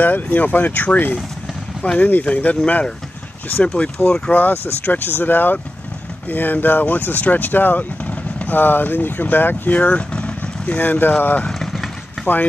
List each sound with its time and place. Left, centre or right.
0.0 s speech: left
2.2 s speech: left
4.3 s speech: left
10.8 s speech: left
11.4 s vehicle: centre